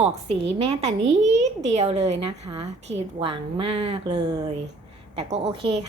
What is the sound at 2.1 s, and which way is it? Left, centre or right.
Speech, right.